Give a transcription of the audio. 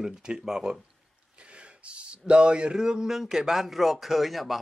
និធិបងប្អូនដោយរឿងនឹងគេបានរកឃើញបង។